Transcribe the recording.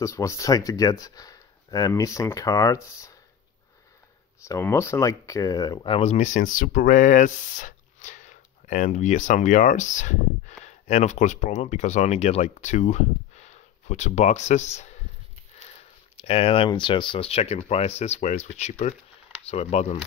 Was trying to get missing cards. So mostly like I was missing super rares and some VRs, and of course promo, because I only get like two for two boxes. And I was just checking prices where it was cheaper, so I bought them.